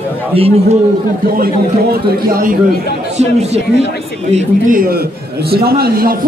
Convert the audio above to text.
Les nouveaux concurrents et concurrentes qui arrivent sur le circuit. Mais écoutez, c'est normal, il en faut.